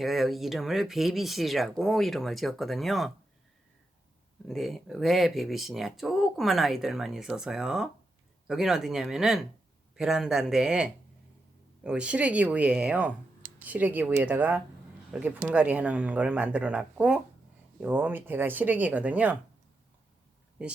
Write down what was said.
제가 여기 이름을 베이비실이라고 이름을 지었거든요. 근데 왜 베이비실이냐? 조그만 아이들만 있어서요. 여기는 어디냐면은 베란다인데 실외기 위에요. 실외기 위에다가 이렇게 분갈이 해놓은 걸 만들어 놨고 요 밑에가 실외기거든요.